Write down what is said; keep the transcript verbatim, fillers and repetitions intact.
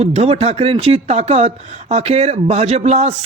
उद्धव ठाकरेंची ताकद अखेर भाजपला.